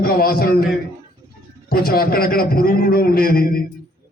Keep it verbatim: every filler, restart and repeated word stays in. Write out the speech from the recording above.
వాసన ఉండేది, కొంచెం అక్కడక్కడ పురుగు కూడా ఉండేది.